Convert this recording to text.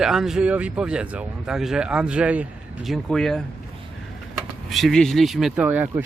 Andrzejowi powiedzą. Także Andrzej, dziękuję. Przywieźliśmy to jakoś.